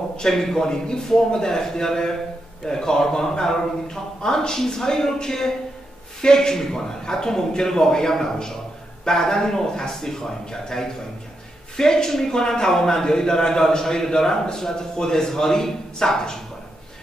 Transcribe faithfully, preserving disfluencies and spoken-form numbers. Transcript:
چه می‌کنیم؟ این فرم رو در اختیار کارکنان قرار می‌دیم تا آن چیزهایی رو که فکر می‌کنن، حتی ممکنه واقعی هم نباشه، بعداً اینو تصدیق خواهیم کرد، تایید خواهیم کرد، فکر می‌کنن توانمندی‌هایی دارن، دانش‌هایی رو دارن، به صورت خود اظهاری ثبتش می‌کنن.